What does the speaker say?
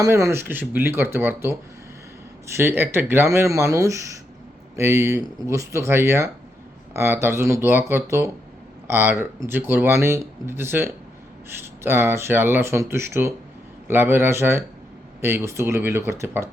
গ্রামের মানুষকে সে বিলি করতে পারতো। সেই একটা গ্রামের মানুষ এই গোস্ত খাইয়া তার জন্য দোয়া করতো, আর যে কোরবানি দিতেছে সে আল্লাহ সন্তুষ্ট লাভের আশায় এই গোস্তগুলো বিলি করতে পারত।